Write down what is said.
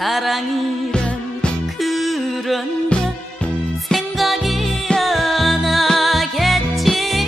사랑이란 그런 것 생각이 안 하겠지.